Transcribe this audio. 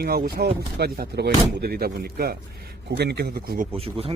하고 샤워부스까지 다 들어가 있는 모델이다 보니까 고객님께서도 그거 보시고.